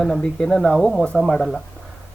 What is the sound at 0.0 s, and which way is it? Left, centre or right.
Speech, centre.